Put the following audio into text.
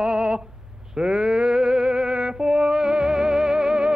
Se fue.